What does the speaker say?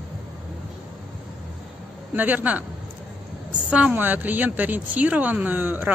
Наверное, самую клиентоориентированную